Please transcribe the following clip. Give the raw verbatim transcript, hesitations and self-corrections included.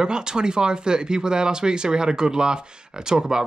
There were about twenty-five, thirty people there last week, so we had a good laugh, uh, talk about